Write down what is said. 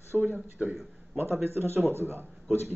総略記というまた別の書物が古事記。